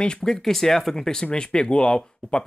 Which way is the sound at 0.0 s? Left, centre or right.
Left.